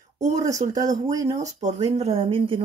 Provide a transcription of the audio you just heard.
Hubo resultados buenos, por dentro también tiene